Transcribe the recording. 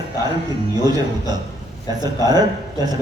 कारण ते नियोजन होतं. त्याचं कारण त्या सगळ्या.